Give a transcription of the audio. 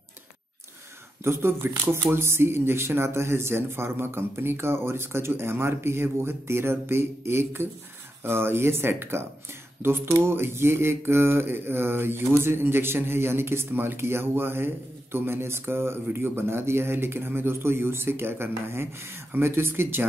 दोस्तों विटकोफोल सी इंजेक्शन आता है जेन फार्मा कंपनी का और इसका जो MRP है वो है 13 रुपये एक ये सेट का। दोस्तों ये एक यूज इंजेक्शन है, यानी कि इस्तेमाल किया हुआ है, तो मैंने इसका वीडियो बना दिया है। लेकिन हमें दोस्तों यूज़ से क्या करना है, हमें तो इसकी जांच।